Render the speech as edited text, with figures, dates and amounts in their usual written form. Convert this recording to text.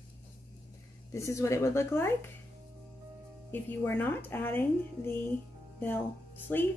This is what it would look like if you were not adding the bell sleeve.